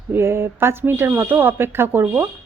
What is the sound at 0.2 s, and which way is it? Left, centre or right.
Speech, right.